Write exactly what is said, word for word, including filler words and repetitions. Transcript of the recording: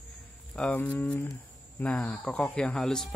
Um, nah, kokok yang halus.